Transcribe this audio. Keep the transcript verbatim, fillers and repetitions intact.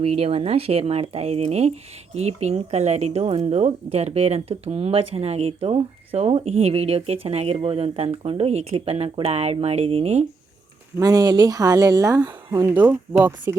ವಿಡಿಯೋವನ್ನು ಶೇರ್ ಮಾಡ್ತಾ ಇದ್ದೀನಿ. ಈ ಪಿಂಕ್ ಕಲರಿದು ಒಂದು ಜರ್ಬೇರಂತೂ ತುಂಬ ಚೆನ್ನಾಗಿತ್ತು. ಸೊ ಈ ವಿಡಿಯೋಕ್ಕೆ ಚೆನ್ನಾಗಿರ್ಬೋದು ಅಂತ ಅಂದ್ಕೊಂಡು ಈ ಕ್ಲಿಪ್ಪನ್ನು ಕೂಡ ಆ್ಯಡ್ ಮಾಡಿದ್ದೀನಿ. ಮನೆಯಲ್ಲಿ ಹಾಲೆಲ್ಲ ಒಂದು ಬಾಕ್ಸಿಗೆ.